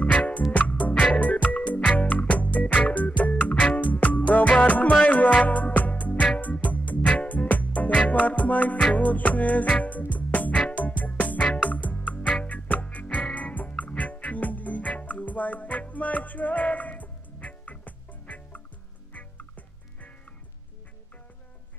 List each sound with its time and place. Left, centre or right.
0.0 s music: left
11.3 s music: left
11.7 s music: left
12.4 s frog: left
12.9 s music: left